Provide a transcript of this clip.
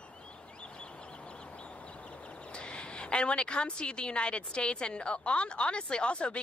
And when it comes to the United States, and honestly also being